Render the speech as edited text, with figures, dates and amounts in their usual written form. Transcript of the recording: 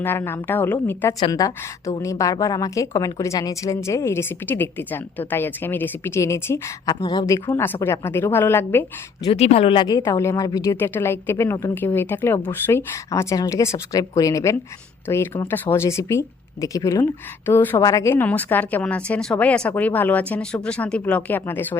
ওনার নামটা হলো মিতা চন্দা। তো উনি বারবার আমাকে কমেন্ট করে জানিয়েছিলেন যে এই রেসিপিটি দেখতে চান, তো তাই আজকে আমি রেসিপিটি এনেছি। আপনারাও দেখুন, আশা করি আপনাদেরও ভালো লাগবে। যদি ভালো লাগে তাহলে আমার ভিডিওতে একটা লাইক দেবেন, নতুন কেউ হয়ে থাকলে অবশ্যই আমার চ্যানেলটিকে সাবস্ক্রাইব করে নেবেন। তো এরকম একটা সহজ রেসিপি দেখে ফেলুন। তো সবার আগে নমস্কার, কেমন আছেন সবাই? আশা করি ভালো আছেন। শুভ্র শান্তি ব্লগে আপনাদের সবাই।